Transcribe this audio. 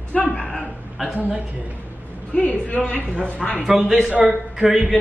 It's not bad. I don't like it. Okay, if you don't like it, that's fine. From this or Caribbean.